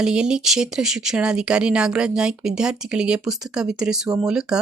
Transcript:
ಶಾಲೆಯಲ್ಲಿ ಕ್ಷೇತ್ರ ಶಿಕ್ಷಣಾಧಿಕಾರಿ ನಾಗರಾಜ್ ನಾಯ್ಕ್ ವಿದ್ಯಾರ್ಥಿಗಳಿಗೆ ಪುಸ್ತಕ ವಿತರಿಸುವ ಮೂಲಕ.